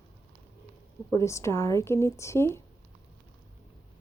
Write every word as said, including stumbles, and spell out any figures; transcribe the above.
উপরে স্টার এঁকে নিচ্ছি।